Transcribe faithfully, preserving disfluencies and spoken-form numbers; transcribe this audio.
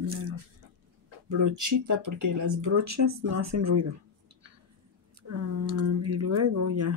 Una brochita, porque las brochas no hacen ruido. Um, y luego ya.